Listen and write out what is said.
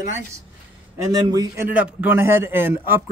Nice. And then we ended up going ahead and upgrading.